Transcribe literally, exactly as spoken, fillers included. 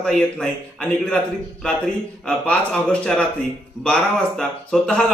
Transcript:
येत नाही आणि इकडे रात्री रात्री पाच ऑगस्टच्या रात्री बारा वाजता स्वतः.